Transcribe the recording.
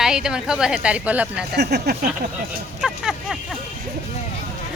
આ તો મને ખબર હે તારી પલપ ના.